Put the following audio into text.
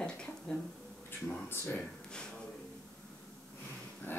Cat them. Which monster?